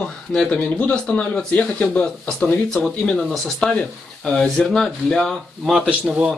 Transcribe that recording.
На этом я не буду останавливаться. Я хотел бы остановиться вот именно на составе зерна для маточного.